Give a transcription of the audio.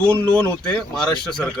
दोन लोन होते महाराष्ट्र सरकार.